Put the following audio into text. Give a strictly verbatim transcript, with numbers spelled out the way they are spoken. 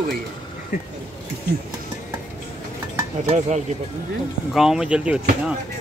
हो गई है। अठारह साल के बाद। गांव में जल्दी होती है ना।